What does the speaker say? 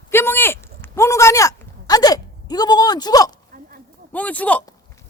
깨몽이 먹는 거 아니야. 안 돼. 이거 먹으면 죽어. 몽이 죽어.